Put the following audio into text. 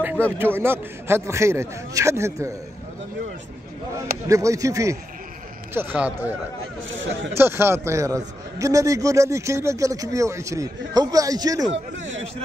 الحباب تاعنا هاد الخيرات شحال هاد اللي بغيتي فيه؟ تا خطيرة تا خطيرة. قلنا لي قولها لي كاينه، قال لك 120، هو كاع شنو؟